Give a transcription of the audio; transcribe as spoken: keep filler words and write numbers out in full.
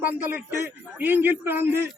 பந்தலிட்டு ஈங்கில் பிறந்து.